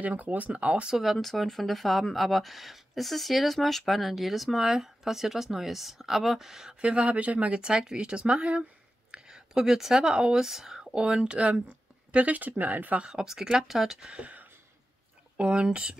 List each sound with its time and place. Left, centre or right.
0.0 s speech: right
0.9 s speech: centre; by 13.0 s right
13.0 s speech: centre
14.1 s speech: right